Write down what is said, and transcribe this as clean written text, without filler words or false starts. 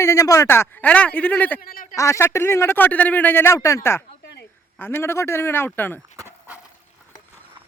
കഴിഞ്ഞാൽ ഞാൻ പോണട്ടാ. എടാ, ഇതിനുള്ളിൽ ആ ഷട്ടിൽ നിങ്ങളുടെ കോട്ടിൽ തന്നെ വീണ് കഴിഞ്ഞാൽ ഔട്ടാണ് കേട്ടാ. ആ, നിങ്ങളുടെ കോട്ടിൽ തന്നെ വീണ ഔട്ടാണ്.